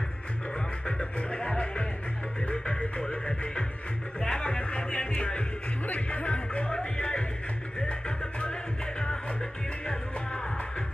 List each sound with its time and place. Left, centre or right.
0.8 s speech: left
5.9 s music: left
6.7 s speech: left